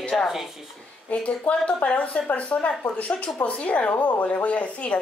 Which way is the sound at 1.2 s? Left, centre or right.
Left.